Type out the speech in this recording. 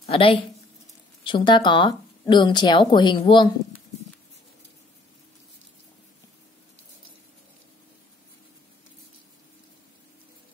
Ở đây chúng ta có đường chéo của hình vuông.